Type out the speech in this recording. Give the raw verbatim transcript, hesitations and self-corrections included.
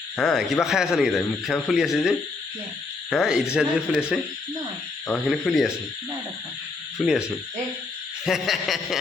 হা, কিবা খাই আছা নেকি তাই? মুখখন ফুলি আছে যে। হা, এইটো চাইড যে ফুলি আছে। অঁ, সেইখিনি ফুলি আছে, ফুলি আছে।